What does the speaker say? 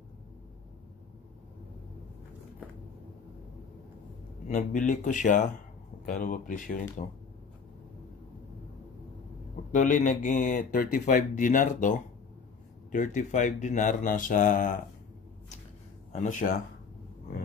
Nabili ko siya. Magkano ba presyo nito? Actually, naging 35 dinar to. 35 dinar, nasa ano siya?